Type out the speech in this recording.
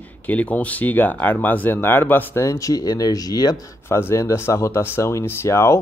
Que ele consiga armazenar bastante energia fazendo essa rotação inicial.